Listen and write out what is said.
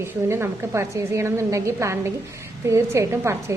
വിഷുവിന് നമുക്ക് പർച്ചേസ് ചെയ്യണം എന്നുണ്ടെങ്കിൽ, പ്ലാൻ ഉണ്ടെങ്കിൽ തീർച്ചയായിട്ടും പർച്ചേസ്.